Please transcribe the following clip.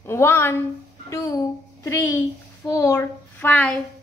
1, 2, 3, 4, 5.